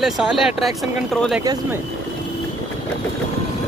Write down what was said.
साले attraction control है क्या इसमें?